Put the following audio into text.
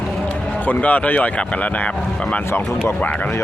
คนก็ทยอยกลับกันแล้วนะครับ ประมาณ2 ทุ่มกว่าๆก็ทย